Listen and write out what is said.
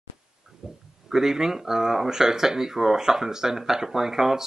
Good evening. I'm going to show you a technique for shuffling the standard pack of playing cards.